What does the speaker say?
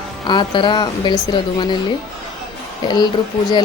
ಆ ಥರ ಬೆಳೆಸಿರೋದು ಮನೇಲಿ. ಎಲ್ಲರೂ ಪೂಜೆ.